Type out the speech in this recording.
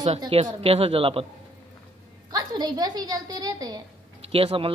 कैसा जलापत? कुछ नहीं, वैसे ही जलते रहते हैं। कैसा मतलब?